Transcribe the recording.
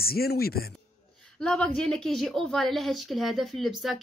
مزيان ويبان. La bague ديالنا كيجي ovale على هذا الشكل هذا في اللبسه.